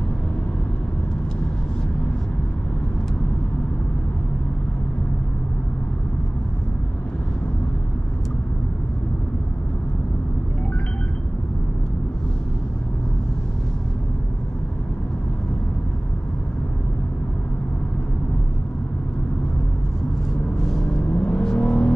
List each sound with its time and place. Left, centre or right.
20.6 s vehicle: centre
21.1 s vehicle: left